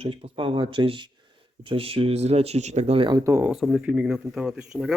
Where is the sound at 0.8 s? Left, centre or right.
Right.